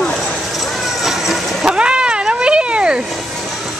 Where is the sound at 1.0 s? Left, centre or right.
Centre.